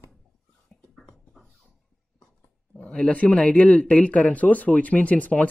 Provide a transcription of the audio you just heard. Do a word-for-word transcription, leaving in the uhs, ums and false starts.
I'll assume an ideal tail current source, so which means in small